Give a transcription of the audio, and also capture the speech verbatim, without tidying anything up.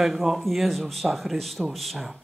Jezusa Chrystusa.